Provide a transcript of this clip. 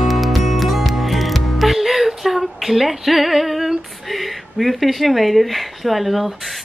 Hello from Clarens. We officially made it to our little